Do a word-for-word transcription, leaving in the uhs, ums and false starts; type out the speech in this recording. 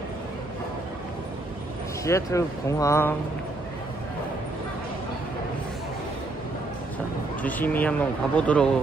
시애틀 공항. 자, 조심히 한번 가보도록.